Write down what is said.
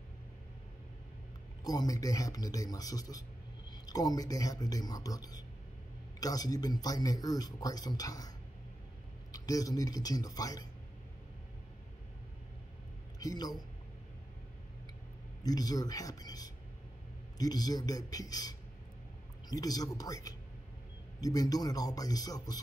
Go and make that happen today, my sisters. Go and make that happen today, my brothers. God said you've been fighting that urge for quite some time. There's no need to continue to fight it. He know you deserve happiness. You deserve that peace. You deserve a break. You've been doing it all by yourself for so